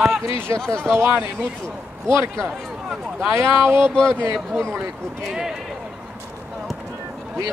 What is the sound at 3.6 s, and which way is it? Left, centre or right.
Speech, centre.